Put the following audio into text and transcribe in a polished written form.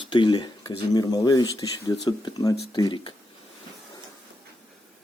Стилі Казимір Малевич, 1915 рік.